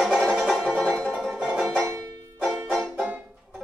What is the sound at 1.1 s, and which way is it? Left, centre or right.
Banjo, centre.